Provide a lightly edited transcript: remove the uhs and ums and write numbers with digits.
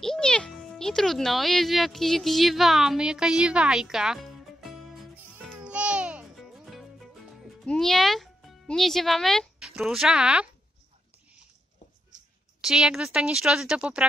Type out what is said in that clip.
I nie, i trudno. Jezu, jakiś ziewamy, jaka ziewajka. Nie? Nie ziewamy? Róża? Czy jak dostaniesz lody, to poprawisz?